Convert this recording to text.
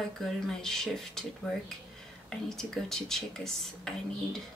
I go to my shift at work, I need to go to Checkers. I need